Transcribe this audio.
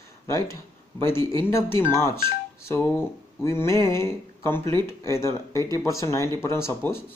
Right, by the end of the March, so we may complete either 80%, 90% suppose.